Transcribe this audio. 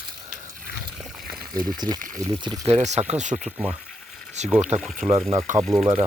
Elektriklere sakın su tutma. Sigorta kutularına, kablolara.